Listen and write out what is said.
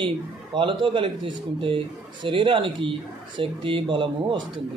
పాలతో కలిపి తీసుకుంటే శరీరానికి శక్తి, బలము వస్తుంది.